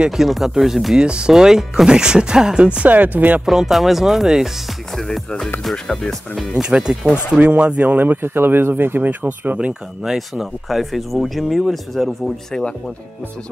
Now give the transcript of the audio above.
Aqui no 14 bis. Oi, como é que você tá? Tudo certo, vim aprontar mais uma vez. O que que você veio trazer de dor de cabeça pra mim? A gente vai ter que construir um avião. Lembra que aquela vez eu vim aqui pra gente construir? Tô brincando, não é isso não. O Caio fez o voo de 1000, eles fizeram o voo de sei lá quanto que custa esse.